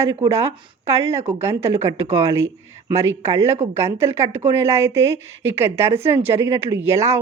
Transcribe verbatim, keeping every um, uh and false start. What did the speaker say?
కూడా కళ్లకు గంతలు కట్టుకోవాలి. మరి కళ్లకు గంతలు కట్టుకునేలా అయితే ఇక దర్శనం జరిగినట్లు ఎలా?